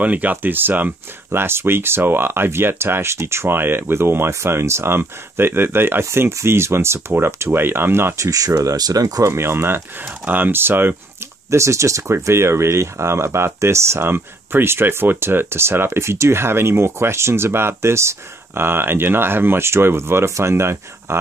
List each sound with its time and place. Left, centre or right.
0.0 s speech: right
8.2 s speech: right
11.5 s speech: right